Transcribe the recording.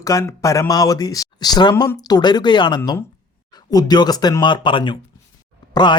പരമാവധി ശ്രമം തുടരുകയാണെന്നും ഉദ്യോഗസ്ഥന്മാർ പറഞ്ഞു.